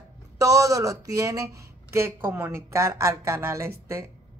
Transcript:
Todo lo tiene que comunicar al canal este.